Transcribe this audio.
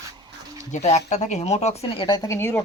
যেটা একটা থাকে হেমোটক্সিন, এটাই থাকে নিউরো।